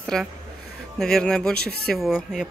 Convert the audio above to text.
Наверное, больше всего я.